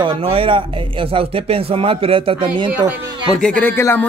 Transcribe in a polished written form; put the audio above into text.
No era, o sea, usted pensó mal, pero era tratamiento. ¿Por qué cree que la